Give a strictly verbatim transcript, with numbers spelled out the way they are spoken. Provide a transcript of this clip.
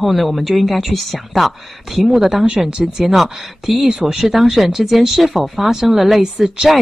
后呢，我们就应该去想到题目的当事人之间哦，提议所示当事人之间是否发生了类似债。